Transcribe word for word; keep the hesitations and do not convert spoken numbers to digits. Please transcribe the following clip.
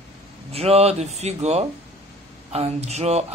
Draw the figure and draw.